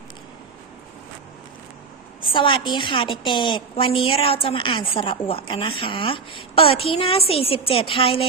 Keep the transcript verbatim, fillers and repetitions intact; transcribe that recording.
สวัสดีค่ะเด็กๆ วันนี้เราจะมาอ่านสระอัวกันนะคะ เปิดที่หน้า สี่สิบเจ็ด ไทย